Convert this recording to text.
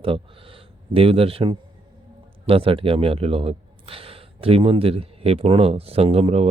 आता देवदर्शनासाठी आम्ही आलेलो आहोत. त्रिमंदिर हे पूर्ण संगमरवर.